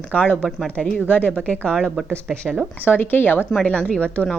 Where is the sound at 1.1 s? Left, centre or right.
Left.